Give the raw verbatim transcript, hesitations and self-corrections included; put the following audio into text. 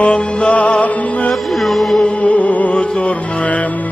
Non darmi più tormento.